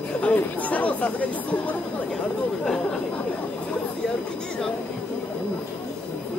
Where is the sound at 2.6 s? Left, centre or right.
Centre.